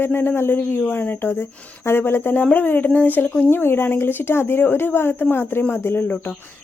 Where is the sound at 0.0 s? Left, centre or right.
Left.